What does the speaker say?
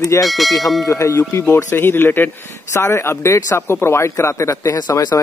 दीजिएगा, क्योंकि हम जो है यूपी बोर्ड से ही रिलेटेड सारे अपडेट्स आपको प्रोवाइड कराते रहते हैं समय समय।